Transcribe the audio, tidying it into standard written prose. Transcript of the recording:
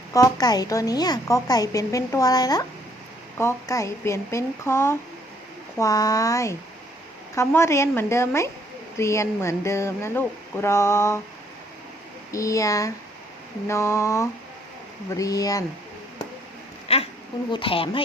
กอไก่ตัวนี้อ่ะกอไก่เปลี่ยนเป็นตัวอะไรแล้ว กอไก่เปลี่ยนเป็นคอ ควาย คำว่าเรียนเหมือนเดิมไหมเรียนเหมือนเดิมนะลูกรอ เอีย นอ เรียน อ่ะคุณครูแถมให้